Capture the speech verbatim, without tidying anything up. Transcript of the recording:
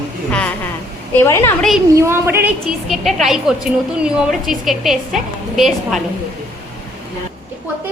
হ্যাঁ হ্যাঁ এবারে না আমরা এই নিউ আমরের এই চিজ কেকটা ট্রাই করছি। নতুন নিউ আমরের চিজ কেকটা এসছে, বেশ ভালো। প্রত্যেক।